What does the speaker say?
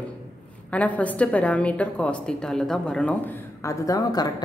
ஆனால் first parameter cos தீட்டாவில் தான் வரணும். அதுதான் கரெக்டாக.